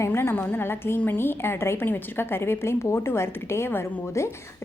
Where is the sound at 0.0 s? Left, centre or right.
Left.